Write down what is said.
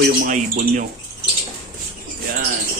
Yung mga ibon nyo. Yan.